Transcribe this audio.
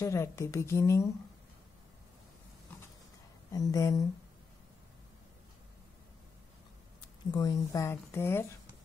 At the beginning and then going back there.